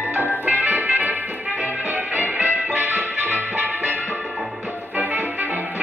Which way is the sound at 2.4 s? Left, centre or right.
Right.